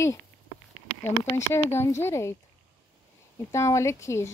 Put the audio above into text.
Eu não tô enxergando direito. Então, olha aqui,